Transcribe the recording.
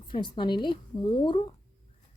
Friends, ನಾನಿಲ್ಲಿ 3.